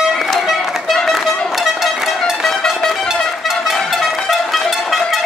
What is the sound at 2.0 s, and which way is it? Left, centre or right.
Music, centre.